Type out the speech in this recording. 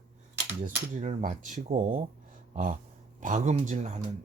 이제 수리를 마치고 박음질하는.